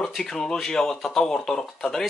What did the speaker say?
التكنولوجيا وتطور طرق التدريس.